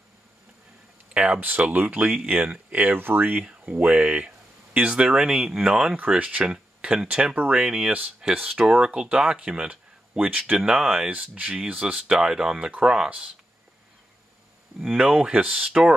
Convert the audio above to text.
Absolutely in every way. Is there any non-Christian contemporaneous historical document which denies Jesus died on the cross? No historical.